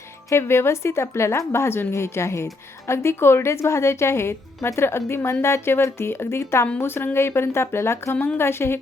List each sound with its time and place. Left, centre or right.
0.3 s a woman's voice: left